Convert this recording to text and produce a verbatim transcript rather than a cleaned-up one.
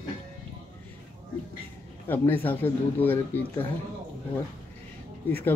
अपने हिसाब से दूध वगैरह पीता है और इसका।